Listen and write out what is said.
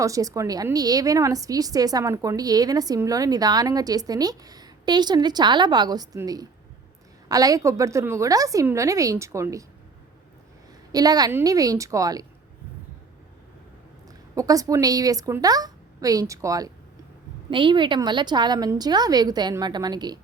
Roast చేసుకోండి. అన్నీ ఏవైనా మనం స్వీట్స్ చేసామనుకోండి, ఏదైనా సిమ్లోనే నిదానంగా చేస్తేనే టేస్ట్ అనేది చాలా బాగా వస్తుంది. అలాగే కొబ్బరి తురుము కూడా సిమ్లోనే వేయించుకోండి. ఇలాగ అన్నీ వేయించుకోవాలి. ఒక స్పూన్ నెయ్యి వేసుకుంటా వేయించుకోవాలి. నెయ్యి వేయటం వల్ల చాలా మంచిగా వేగుతాయి అన్నమాట మనకి.